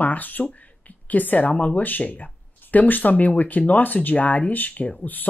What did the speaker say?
Março, que será uma lua cheia. Temos também o equinócio de Áries, que é o